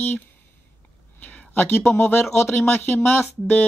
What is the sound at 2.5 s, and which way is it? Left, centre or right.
Speech, left.